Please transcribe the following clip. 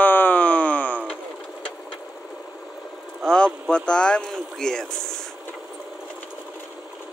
अब बताए मुकेश।